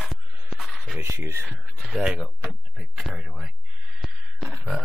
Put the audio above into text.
Some issues. Today I got a bit carried away. But